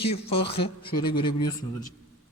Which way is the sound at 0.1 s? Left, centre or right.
Centre.